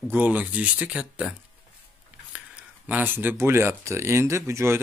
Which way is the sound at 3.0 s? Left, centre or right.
Right.